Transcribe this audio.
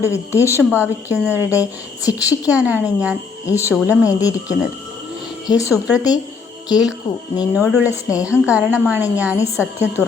വിദ്വേഷം ഭാവിക്കുന്നവരുടെ ശിക്ഷിക്കാനാണ് ഞാൻ ഈ ശൂലമേന്തിയിരിക്കുന്നത്. ഹേ സുവ്രതേ, കേൾക്കൂ. നിന്നോടുള്ള സ്നേഹം കാരണമാണ് ഞാൻ ഈ സത്യം.